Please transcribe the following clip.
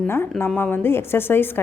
நம்ம வந்து எக்ஸசைஸ்.